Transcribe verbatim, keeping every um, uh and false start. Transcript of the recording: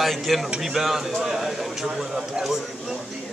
Getting a rebound and, and dribbling up the court.